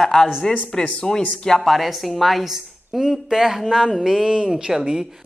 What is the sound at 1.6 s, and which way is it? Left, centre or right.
A man's voice, centre.